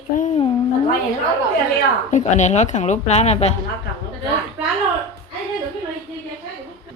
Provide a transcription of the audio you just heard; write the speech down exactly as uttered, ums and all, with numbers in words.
Cái con này nó khẳng lúc lá này vậy.